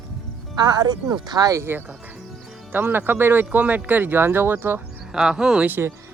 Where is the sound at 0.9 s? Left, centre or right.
Right.